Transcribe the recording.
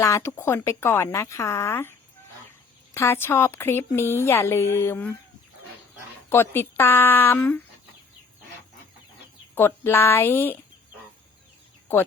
ลาทุกคนไปก่อนนะคะ ถ้าชอบคลิปนี้อย่าลืม กดติดตาม กดไลค์ กด